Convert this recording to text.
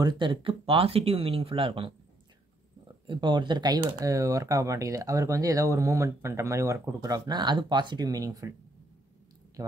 ஒருத்தருக்கு பாசிட்டிவ் மீனிங்ஃபுல்லாக இருக்கணும். இப்போ ஒருத்தர் கை ஒர்க் ஆக மாட்டேங்குது, அவருக்கு வந்து ஏதோ ஒரு மூவ்மெண்ட் பண்ணுற மாதிரி ஒர்க் கொடுக்குறோம் அப்படின்னா அது பாசிட்டிவ் மீனிங்ஃபுல். ஓகேவா?